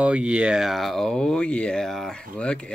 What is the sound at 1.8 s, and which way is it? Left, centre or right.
Speech, centre.